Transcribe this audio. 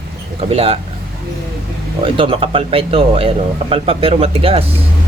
Yung kabila. O, ito, makapal pa ito. Ayan o, makapal pa pero matigas.